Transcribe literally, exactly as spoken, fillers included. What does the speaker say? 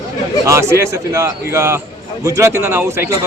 C S F ಇಂದ, ಈಗ ಗುಜರಾತಿಂದ ನಾವು ಸೈಕ್ಲೋಥಾನ್.